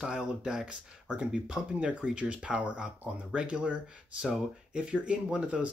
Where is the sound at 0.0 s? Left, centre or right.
Centre.